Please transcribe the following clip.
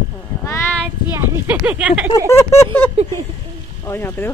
और यहाँ पे देखो।